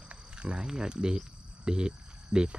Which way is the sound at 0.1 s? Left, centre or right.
Right.